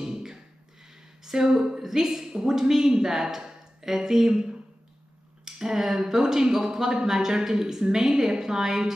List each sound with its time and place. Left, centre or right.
0.0 s music: centre
1.2 s a woman's voice: centre